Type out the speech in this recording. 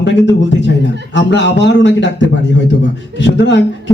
আমরা কিন্তু বলতে চাই না, আমরা আবার ওনাকে ডাকতে পারি হয়তোবা। সুতরাং।